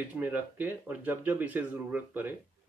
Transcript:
में रख के, और जब जब इसे ज़रूरत पड़े।